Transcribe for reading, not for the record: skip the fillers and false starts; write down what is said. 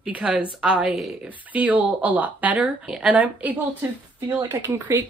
Because I feel a lot better and I'm able to feel like I can create.